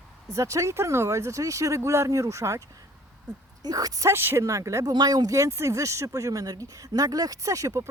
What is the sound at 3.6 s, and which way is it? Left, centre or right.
Speech, right.